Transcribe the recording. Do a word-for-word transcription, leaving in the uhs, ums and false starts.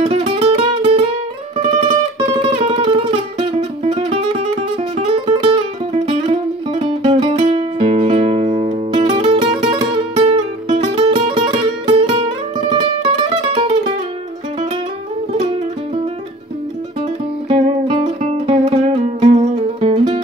(no speech)